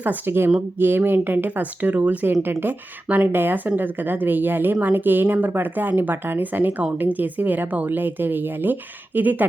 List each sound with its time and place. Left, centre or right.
0.0 s speech: right
2.2 s speech: right
2.6 s speech: right